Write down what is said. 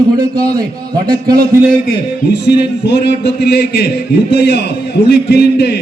കൊടുക്കാതെ പടക്കളത്തിലേക്ക്, ഉശിരൻ പോരാട്ടത്തിലേക്ക് ഉദയ പുളിക്കലിന്റെ.